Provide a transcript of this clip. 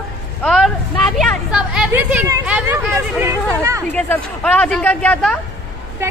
और मैं भी आ रही हूँ। सब एवरीथिंग एवरीथिंग ठीक है सब। और आज इनका क्या था?